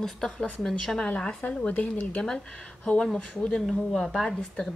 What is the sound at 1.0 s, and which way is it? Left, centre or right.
Speech, centre.